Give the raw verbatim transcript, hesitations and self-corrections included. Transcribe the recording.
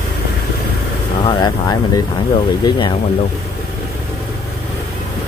Đó, rẽ phải mình đi thẳng vô vị trí nhà của mình luôn.